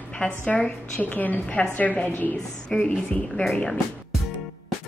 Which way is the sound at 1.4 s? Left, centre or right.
Centre.